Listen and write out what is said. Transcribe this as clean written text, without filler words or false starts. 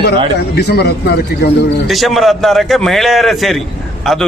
December 14ಕ್ಕೆ ಒಂದು December 16ಕ್ಕೆ ಮಹಿಳೆಯರೇ ಸೇರಿ ಅದು.